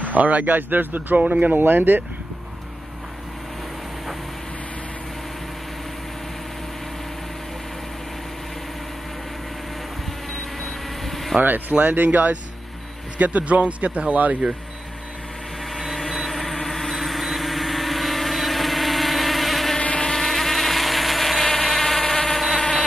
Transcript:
All right, guys, there's the drone. I'm gonna land it. All right, it's landing, guys. Let's get the drone, let's get the hell out of here.